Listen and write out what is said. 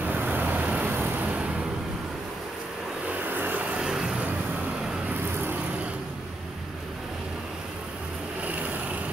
(no speech)